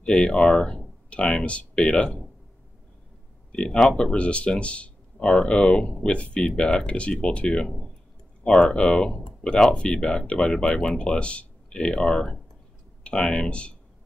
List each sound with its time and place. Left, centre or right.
0.0 s speech: centre
3.5 s speech: centre